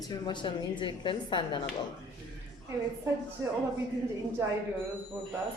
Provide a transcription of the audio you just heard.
Şimdi maşanın inceliklerini senden alalım. Evet, saçı olabildiğince ince ayırıyoruz burada.